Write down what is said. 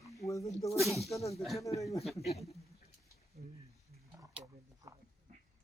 वजन तर वजन, कलर तर कलर आहे.